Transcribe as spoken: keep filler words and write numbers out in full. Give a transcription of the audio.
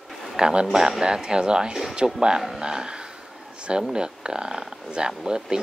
Cảm ơn bạn đã theo dõi. Chúc bạn sớm được giảm bớt tính.